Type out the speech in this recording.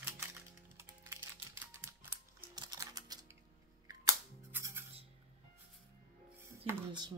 De er lidt.